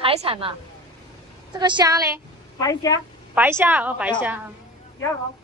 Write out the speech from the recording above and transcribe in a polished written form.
海产嘛，这个虾嘞？白虾。白虾哦，白虾。要。